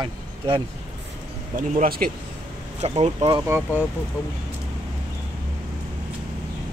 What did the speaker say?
Jalan. Sebab ni murah sikit. Kat power.